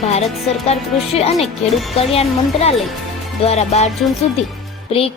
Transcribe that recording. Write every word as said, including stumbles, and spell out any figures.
ભારત સરકાર કૃષિ અને ખેડૂત કલ્યાણ મંત્રાલય દ્વારા બાર જૂન સુધી પ્રી.